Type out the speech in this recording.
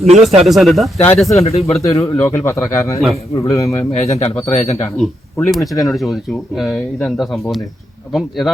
നിങ്ങൾ സ്റ്റാറ്റസ് കണ്ടിട്ട്? സ്റ്റാറ്റസ് കണ്ടിട്ട് ഇവിടുത്തെ ഒരു ലോക്കൽ പത്രക്കാരൻ, ഏജന്റാണ്, പത്ര ഏജന്റാണ്. പുള്ളി വിളിച്ചിട്ട് എന്നോട് ചോദിച്ചു, ഇതെന്താ സംഭവം എന്ന് ചോദിച്ചു. അപ്പം.